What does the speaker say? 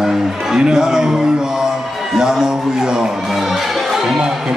Man. You know Y'all know who you are. Y'all know who you are, man. Come on, come.